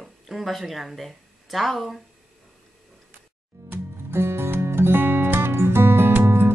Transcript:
Un bacio grande, ciao!